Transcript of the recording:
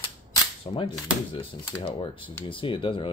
So I might just use this and see how it works. As you can see, it doesn't really